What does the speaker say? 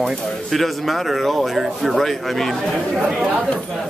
It doesn't matter at all. You're right. I mean,